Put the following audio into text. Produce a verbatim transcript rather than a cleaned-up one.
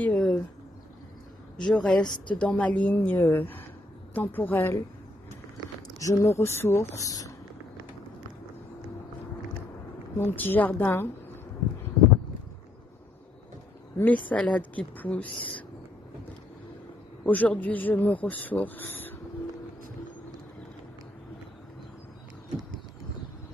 Euh, je reste dans ma ligne euh, temporelle. Je me ressource. Mon petit jardin. Mes salades qui poussent. Aujourd'hui, je me ressource.